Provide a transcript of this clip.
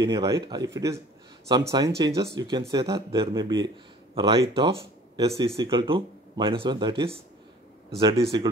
Any right. If it is some sign changes, you can say that there may be right of s is equal to minus 1, that is z is equal.